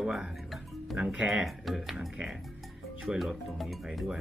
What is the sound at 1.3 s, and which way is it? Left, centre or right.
Speech, centre.